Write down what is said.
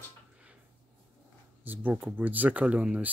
Сбоку будет закаленное.